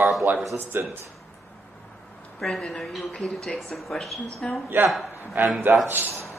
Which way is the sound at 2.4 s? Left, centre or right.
Centre.